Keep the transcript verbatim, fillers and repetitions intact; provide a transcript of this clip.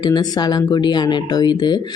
പറ്റുന്ന സ്ഥലം കൂടിയാണ് കേട്ടോ ഇത്.